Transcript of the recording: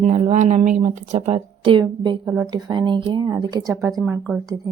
ಅಲ್ವಾ ನಮಗೆ ಮತ್ತು ಚಪಾತಿ ಬೇಕಲ್ವ ಟಿಫನಿಗೆ, ಅದಕ್ಕೆ ಚಪಾತಿ ಮಾಡ್ಕೊಳ್ತಿದ್ದೀನಿ.